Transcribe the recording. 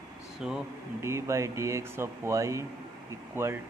So d by dx of y equal.